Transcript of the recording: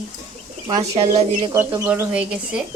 মাশাআল্লাহ দিলে কত বড় হয়ে গেছে।